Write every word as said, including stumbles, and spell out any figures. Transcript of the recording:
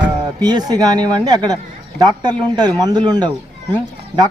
PSC కానివ్వండి, అక్కడ డాక్టర్లు ఉంటారు, మందులు ఉండవు. ఉం?